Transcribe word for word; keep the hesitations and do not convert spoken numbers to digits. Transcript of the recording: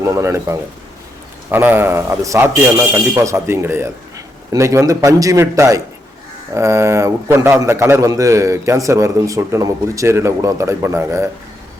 தான் நினைப்பாங்க. ஆனால் அது சாத்தியம்னா கண்டிப்பாக சாத்தியம் கிடையாது. இன்றைக்கி வந்து பஞ்சு மிட்டாய் உட்கொண்டால் அந்த கலர் வந்து கேன்சர் வருதுன்னு சொல்லிட்டு நம்ம புதுச்சேரியில் கூட தடை பண்ணாங்க.